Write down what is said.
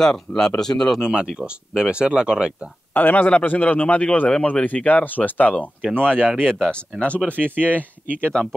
La presión de los neumáticos debe ser la correcta. Además de la presión de los neumáticos, debemos verificar su estado, que no haya grietas en la superficie y que tampoco